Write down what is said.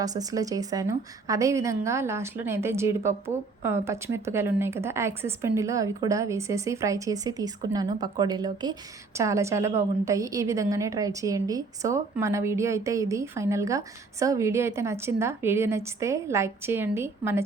ప్రాసెస్లో చేశాను. అదేవిధంగా లాస్ట్లో నేనైతే జీడిపప్పు, పచ్చిమిరపకాయలు ఉన్నాయి కదా, యాక్సిస్ పిండిలో అవి కూడా వేసేసి ఫ్రై చేసి తీసుకున్నాను పకోడీలోకి. చాలా చాలా బాగుంటాయి. ఈ విధంగానే ట్రై చేయండి. సో మన వీడియో అయితే ఇది ఫైనల్గా. సో వీడియో అయితే నచ్చిందా? వీడియో నచ్చితే లైక్ చేయండి. మన